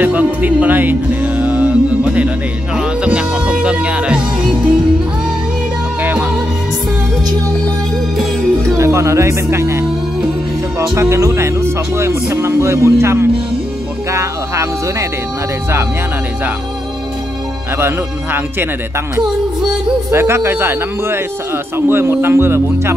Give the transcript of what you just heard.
Có cụm display để có thể là để cho nó dâng nhạc hoặc không dâng nha. Đây. Ok không ạ? Đấy, còn ở đây bên cạnh này sẽ có các cái nút này, nút 60, 150, 400, 1K ở hàng dưới này để là để giảm nhá, là để giảm. Đấy, và nút hàng trên này để tăng này. Đấy, các cái giải 50, 60, 150 và 400.